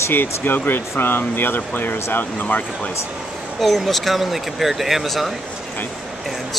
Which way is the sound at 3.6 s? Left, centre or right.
Centre.